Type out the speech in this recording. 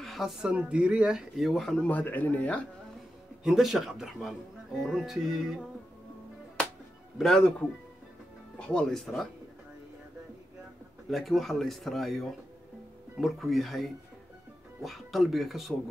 Xasan Diiriye, iyo waxaan u mahad celinayaa Hinda Sheekh Cabdiraxmaan oo runtii bani aadamku wax waa la istiraa, laakiin waxaa la istiraayo markuu yahay wax qalbiga ka soo.